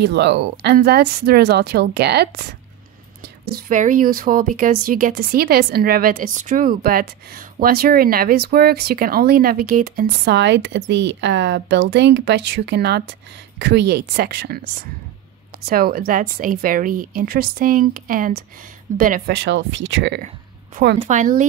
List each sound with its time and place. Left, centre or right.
0.0 s speech: right
3.4 s speech: right
21.0 s speech: right